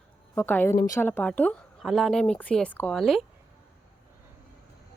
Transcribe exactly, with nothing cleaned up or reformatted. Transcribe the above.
ఒక ఐదు నిమిషాల పాటు అలానే మిక్సీ చేసుకోవాలి.